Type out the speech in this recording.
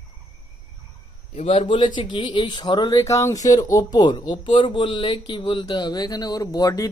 এবার বলেছে কি, এই সরলরেখা অংশের ওপর, ওপর বললে কি বলতে হবে, এখানে ওর বডি।